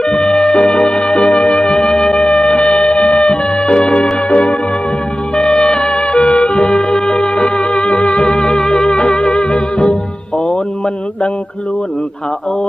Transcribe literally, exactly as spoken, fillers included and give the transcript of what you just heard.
អូនមិនដឹងខ្លួនថាអូ